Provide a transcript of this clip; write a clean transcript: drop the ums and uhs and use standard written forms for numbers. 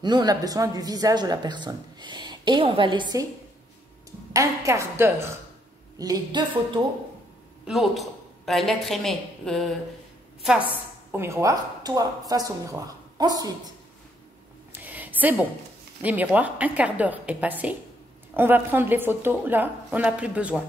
Nous, on a besoin du visage de la personne. Et on va laisser un quart d'heure les deux photos, l'autre, l'être aimé, face au miroir, toi face au miroir. Ensuite, c'est bon, les miroirs, un quart d'heure est passé. On va prendre les photos, là, on n'a plus besoin.